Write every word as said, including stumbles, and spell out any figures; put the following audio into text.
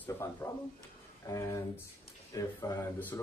Stefan problem. And if uh, the solution